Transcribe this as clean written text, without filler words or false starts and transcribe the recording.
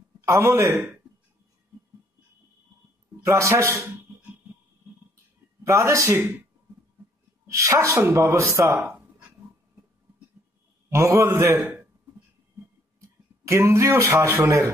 আমলে প্রাদেশিক শাসন ব্যবস্থা মুঘলদের কেন্দ্রীয় শাসনের।